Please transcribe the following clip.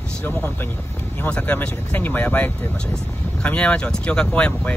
城も本当に日本桜名所100選にも選ばれている場所です。上山城、月岡公園もこれ。